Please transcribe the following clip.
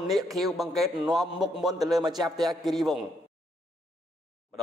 នាគខៀវបង្កេតនាំមុខមុនទៅលើម្ចាស់ផ្ទះគិរីវង្ស។